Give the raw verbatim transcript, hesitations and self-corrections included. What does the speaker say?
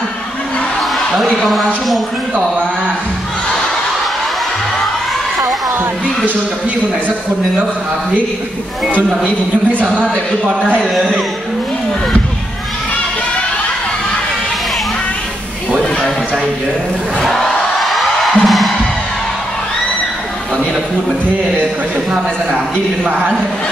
แล้วอีกประมาณชั่วโมงครึ่งต่อมา ผมวิ่งไปชนกับพี่คนไหนสักคนหนึ่งแล้วขาพลิกจนแบบนี้ผมยังไม่สามารถเตะฟุตบอลได้เลย โอ้ยมีไฟหัวใจเยอะ ตอนนี้เราพูดเหมือนเท่เลยไปเห็นภาพในสนามดิ้นเป็นหมาเลย